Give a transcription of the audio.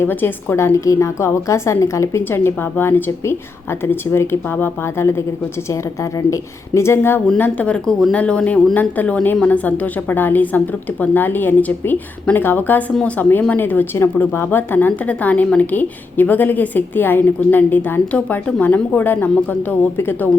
సేవ చేసుకోవడానికి నాకు అవకాశాన్ని కల్పించండి బాబా అని చెప్పి అతని చివరికి బాబా పాదాల దగ్గరికి వచ్చి చేరతారండి. నిజంగా ఉన్నంత వరకు ఉన్నంతలోనే మనం సంతోషపడాలి, సంతృప్తి పొందాలి అని చెప్పి మనకు అవకాశము సమయం అనేది వచ్చినప్పుడు బాబా తనంతట తానే మనకి ఇవ్వగలిగే శక్తి ఆయనకు ఉందండి. దానితో పాటు మనం కూడా నమ్మకంతో ఓపికతో.